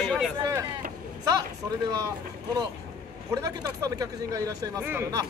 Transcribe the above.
さあ、それではこれだけたくさんの客人がいらっしゃいますからな。